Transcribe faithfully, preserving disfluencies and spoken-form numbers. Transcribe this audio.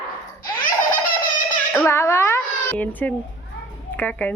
વાવા એમ છે ને કાકા.